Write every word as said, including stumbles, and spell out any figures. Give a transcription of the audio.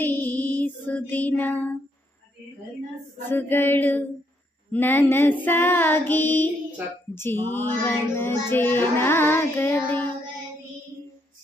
ಈ ಸುದಿನ ಕನಸುಗಳು ನನಸಾಗಿ ಜೀವನ ಜೇನಾಗಲಿ.